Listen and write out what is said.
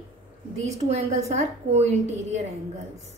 These two angles are co-interior angles.